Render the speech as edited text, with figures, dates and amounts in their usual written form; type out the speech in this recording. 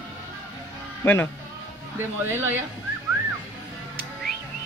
Bueno. De modelo ya.